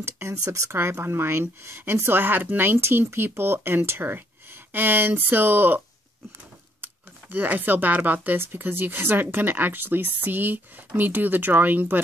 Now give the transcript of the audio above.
And subscribe on mine. And so I had 19 people enter. And so I feel bad about this because you guys aren't going to actually see me do the drawing, but